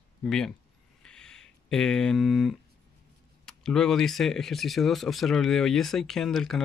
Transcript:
Bien. Luego dice ejercicio 2, observa el video Yes I Can del canal.